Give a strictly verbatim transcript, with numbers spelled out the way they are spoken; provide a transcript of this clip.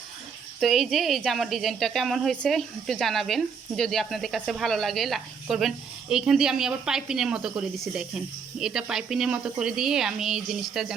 তো এই যে এই জামার ডিজাইনটা কেমন হয়েছে একটু জানাবেন, যদি আপনাদের কাছে ভালো লাগে লাইক করবেন। এইখান দিয়ে আমি আবার পাইপিনের মতো করে দিছি, দেখেন এটা পাইপিনের মতো করে দিয়ে আমি এই জিনিসটা।